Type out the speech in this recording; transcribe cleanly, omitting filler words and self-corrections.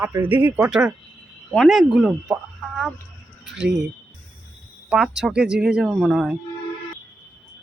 বাপরে, দেখি কটা, অনেকগুলো, বাপরে, 5-6 কেজি হয়ে যাবে মনে হয়।